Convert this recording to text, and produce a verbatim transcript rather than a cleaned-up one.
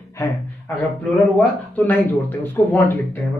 हैं। अगर प्लूरल हुआ तो नहीं जोड़ते, उसको वॉन्ट लिखते हैं।